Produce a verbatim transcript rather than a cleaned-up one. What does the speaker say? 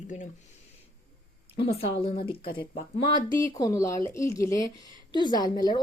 Üzgünüm. Ama sağlığına dikkat et bak. Maddi konularla ilgili düzelmeler.